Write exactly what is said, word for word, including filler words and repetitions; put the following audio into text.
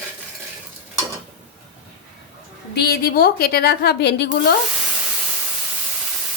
দিয়ে দিব কেটে রাখা ভেন্ডিগুলো।